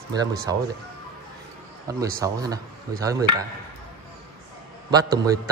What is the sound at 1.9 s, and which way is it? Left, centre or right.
A man's voice, centre.